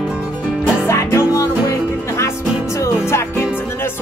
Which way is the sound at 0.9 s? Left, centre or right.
Left.